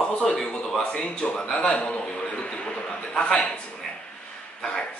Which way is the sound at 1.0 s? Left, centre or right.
Left.